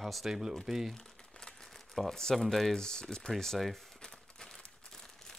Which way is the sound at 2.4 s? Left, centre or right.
Centre.